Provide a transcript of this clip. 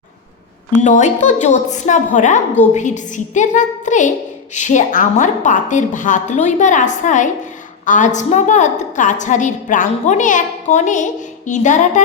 নয়তো জ্যোৎস্না ভরা গভীর শীতের রাত্রে সে আমার পাতের ভাত লইবার আশায় আজমাবাদ কাছারির প্রাঙ্গণে এক কণে ইঁদারাটার।